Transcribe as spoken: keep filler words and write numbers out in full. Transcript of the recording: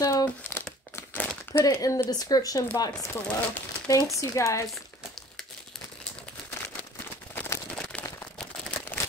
Put it in the description box below. Thanks, you guys.